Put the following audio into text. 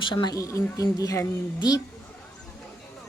Siya maiintindihan deep.